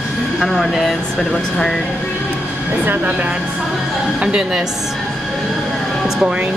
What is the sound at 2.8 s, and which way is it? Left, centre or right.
Speech, right.